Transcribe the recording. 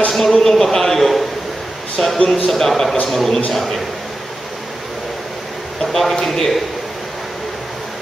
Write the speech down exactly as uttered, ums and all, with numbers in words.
Mas marunong ba tayo sa dun sa dapat mas marunong sa atin? At bakit hindi?